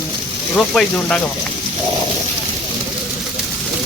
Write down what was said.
रोख पैसे देऊन टाका मग.